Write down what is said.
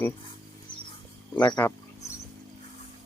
นะครับ